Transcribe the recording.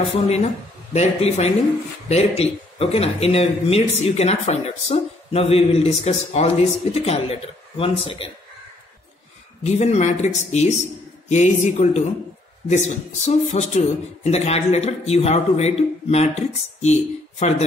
Only now directly finding directly. Okay, now in a minutes you cannot find out. So now we will discuss all this with the calculator. 1 second. Given matrix is A is equal to this one. So first in the calculator you have to write matrix A. For